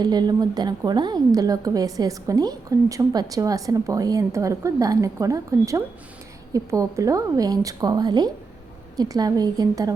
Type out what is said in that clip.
వెల్లుల్లి ముద్దను కూడా ఇందులోకి వేసేసుకుని కొంచెం పచ్చివాసన పోయేంత వరకు దాన్ని కూడా కొంచెం ఈ పోపులో వేయించుకోవాలి. ఇట్లా వేగిన తర్వాత.